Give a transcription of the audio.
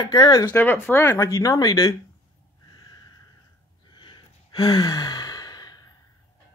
There instead of up front like you normally do.